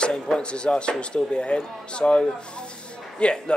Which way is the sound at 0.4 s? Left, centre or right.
Left.